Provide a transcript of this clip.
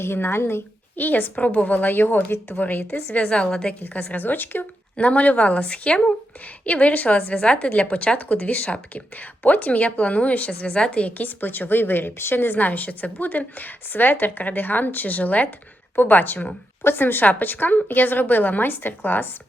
Оригінальний. І я спробувала його відтворити, зв'язала декілька зразочків, намалювала схему і вирішила зв'язати для початку дві шапки. Потім я планую ще зв'язати якийсь плечовий виріб. Ще не знаю, що це буде: светр, кардиган чи жилет. Побачимо. По цим шапочкам я зробила майстер-клас.